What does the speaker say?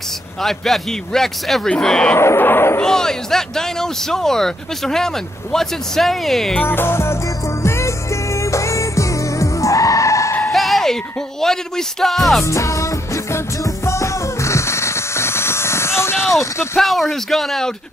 I bet he wrecks everything. Boy, is that dinosaur! Mr. Hammond, what's it saying? Hey, why did we stop? Oh no, the power has gone out!